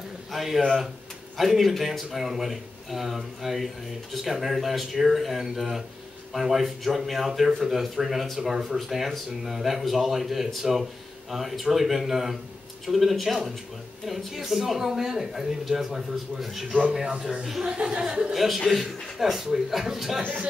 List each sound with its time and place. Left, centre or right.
0.3 s a man's voice: centre
18.3 s speech: centre